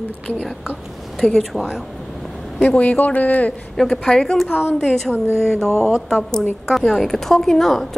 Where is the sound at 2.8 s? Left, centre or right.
Left.